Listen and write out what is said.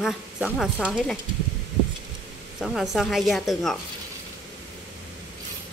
Ha, xoắn lò xo hết này. Xoắn lò xo hai da từ ngọn.